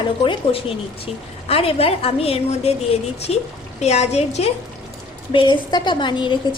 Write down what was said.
ভালো করে কষিয়ে নিচ্ছি। আর এবার আমি এর মধ্যে দিয়ে দিচ্ছি পেঁয়াজের যে বেরেস্তাটা বানিয়ে রেখেছি।